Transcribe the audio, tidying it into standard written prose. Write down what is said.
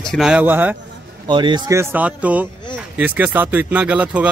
छिनाया हुआ है। और इसके साथ तो इतना गलत होगा।